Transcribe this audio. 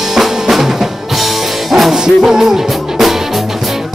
Als je wil.